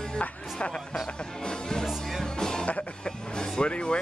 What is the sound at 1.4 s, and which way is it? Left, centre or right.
Music, centre.